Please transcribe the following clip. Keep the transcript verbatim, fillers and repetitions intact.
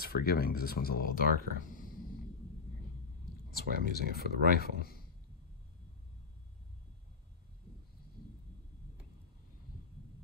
Forgiving because this one's a little darker. That's why I'm using it for the rifle.